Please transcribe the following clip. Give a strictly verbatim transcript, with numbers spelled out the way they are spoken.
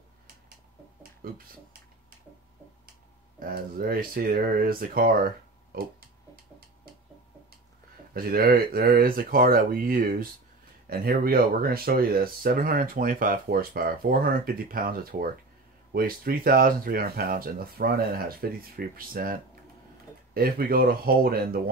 Oops. As there you see, there is the car. Oh. As you there, there is the car that we used. And here we go. We're gonna show you this. seven hundred twenty-five horsepower, four hundred fifty pounds of torque, weighs three thousand three hundred pounds, and the front end has fifty-three percent. If we go to Holden, the